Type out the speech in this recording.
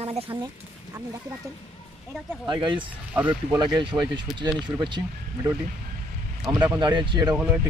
আমাদের সামনে আপনি দেখতে পাচ্ছেন, এটা হচ্ছে। হাই গাইস, আরও একটু বলাকে সবাইকে শুভেচ্ছা জানিয়ে শুরু করছি ভিডিওটি। আমরা এখন দাঁড়িয়ে আছি, এটা হলো একটি